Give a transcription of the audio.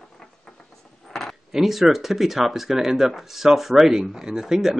Any sort of tippy top is going to end up self-righting, and the thing that